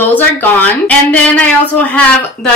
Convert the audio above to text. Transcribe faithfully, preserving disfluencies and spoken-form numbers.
Those are gone. And then I also have the